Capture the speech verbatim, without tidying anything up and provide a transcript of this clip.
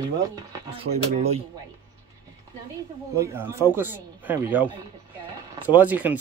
Well, let's try with a light. Light and focus. There we go. So as you can